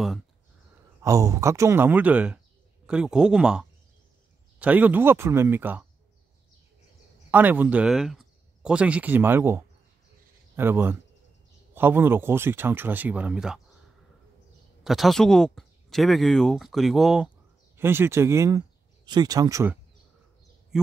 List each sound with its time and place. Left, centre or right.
1.0 s speech: centre
7.2 s speech: centre
14.8 s speech: centre